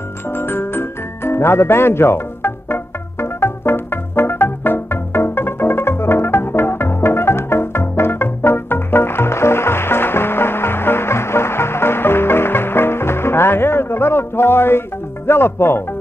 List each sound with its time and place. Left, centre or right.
0.3 s music: left
15.2 s speech: left